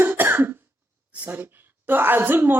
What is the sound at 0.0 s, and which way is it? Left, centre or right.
Cough, right.